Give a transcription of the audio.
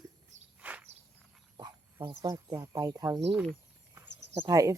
เราก็จะไปทางนี้ จะพา